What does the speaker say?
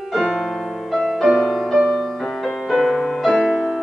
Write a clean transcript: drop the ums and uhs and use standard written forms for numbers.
(no speech)